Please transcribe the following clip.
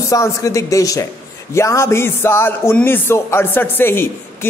सांस्कृतिक देश है। यहाँ भी साल 1968 से ही।